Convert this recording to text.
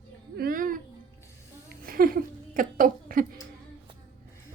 กระตุก